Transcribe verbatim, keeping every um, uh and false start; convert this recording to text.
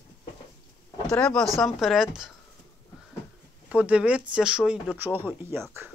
Треба сам перед подивитися, що і до чого, і як.